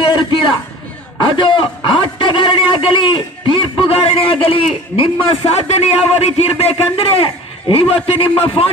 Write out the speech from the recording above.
ಇರ್ತೀರಾ. ಅದು ಆಟಗಾರನೇ ಆಗಲಿ ತೀರ್ಪುಗಾರನೇ ಆಗಲಿ, ನಿಮ್ಮ ಸಾಧನೆ ಯಾವ ರೀತಿ ಇರ್ಬೇಕಂದ್ರೆ ಇವತ್ತು ನಿಮ್ಮ.